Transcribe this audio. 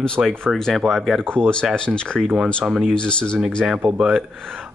Like, for example, I've got a cool Assassin's Creed one, so I'm going to use this as an example, but